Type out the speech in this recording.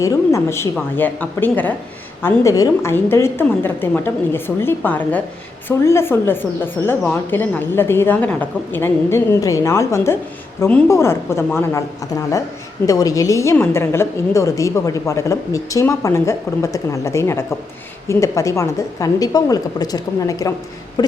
வெறும் நம சிவாய அப்படிங்கிற அந்த வெறும் ஐந்தெழுத்து மந்திரத்தை மட்டும் நீங்கள் சொல்லி பாருங்கள். சொல்ல சொல்ல சொல்ல சொல்ல வாழ்க்கையில் நல்லதே தாங்க நடக்கும். ஏன்னா இன்றைய நாள் வந்து ரொம்ப ஒரு அற்புதமான நாள். அதனால் இந்த ஒரு எளிய மந்திரங்களும் இந்த ஒரு தீப வழிபாடுகளும் நிச்சயமாக பண்ணுங்கள். குடும்பத்துக்கு நல்லதே நடக்கும். இந்த பதிவானது கண்டிப்பாக உங்களுக்கு பிடிச்சிருக்கும்னு நினைக்கிறோம்.